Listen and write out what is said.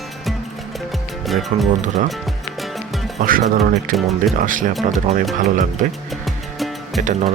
দেখুন বন্ধুরা, অসাধারণ একটি মন্দির, আসলে আপনাদের অনেক ভালো লাগবে। এটা।